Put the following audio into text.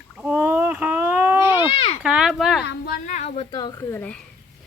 โอ้โหครับว่า สนามบอลหน้าอบตคืออะไร